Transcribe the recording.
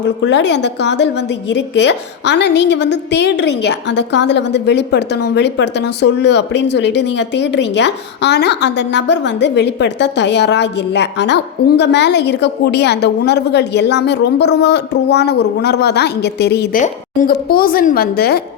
உங்களுக்குள்ளாடி அந்த காதல் வந்து இருக்குது. ஆனால் நீங்கள் வந்து தேடுறீங்க, அந்த காதலை வந்து வெளிப்படுத்தணும் வெளிப்படுத்தணும் சொல்லு அப்படின்னு சொல்லிட்டு நீங்கள் தேடுறீங்க. ஆனால் அந்த நபர் வந்து வெளிப்படுத்த தயாராக இல்லை. ஆனால் உங்கள் மேலே இருக்கக்கூடிய அந்த உணர்வுகள் எல்லாமே ரொம்ப ரொம்ப ட்ரூவான ஒரு உணர்வாக தான் இங்கே தெரியுது. உங்கள் பர்சன் வந்து